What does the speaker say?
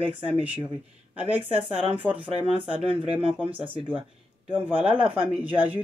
Avec ça, mes chéris. Avec ça, ça renforce vraiment, ça donne vraiment comme ça se doit. Donc voilà la famille, j'ajoute.